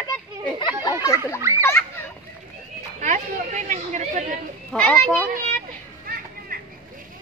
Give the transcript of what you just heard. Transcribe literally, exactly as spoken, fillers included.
Eh, aja terus. Mas, Bu, kuwi nang ngrebut lho, Bu. Oh, apa?